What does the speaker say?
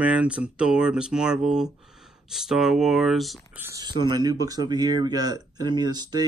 Man, some Thor, Miss Marvel, Star Wars, some of my new books over here. We got Enemy of the State.